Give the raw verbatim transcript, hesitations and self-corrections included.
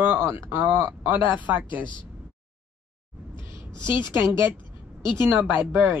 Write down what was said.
Or, or other factors. Seeds can get eaten up by birds.